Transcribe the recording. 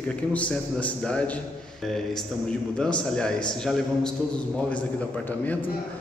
Fica aqui no centro da cidade. Estamos de mudança, aliás, já levamos todos os móveis aqui do apartamento.